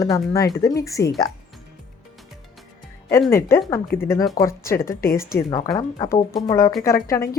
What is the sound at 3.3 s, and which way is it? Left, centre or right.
Speech, centre.